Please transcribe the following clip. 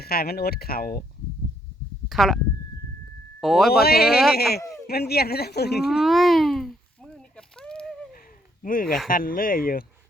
คล้ายมันอดข้าว เข้าละ โอ้ย บ่ถึก มันเบียดไปทางพุ่น โอ้ย มือก็สั่นเลยอยู่